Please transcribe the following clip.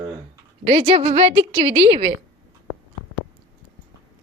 Recep İvedik gibi değil mi?